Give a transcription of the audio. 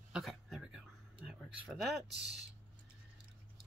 Okay, there we go. That works for that.